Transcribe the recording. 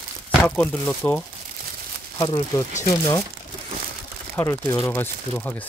사건들로 또 하루를 또 채우며 하루를 또 열어가시도록 하겠습니다.